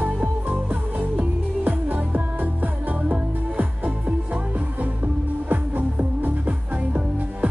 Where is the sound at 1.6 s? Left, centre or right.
Right.